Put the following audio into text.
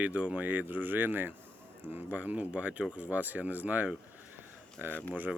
Відео моєї дружини. Ну, багатьох з вас я не знаю. Може,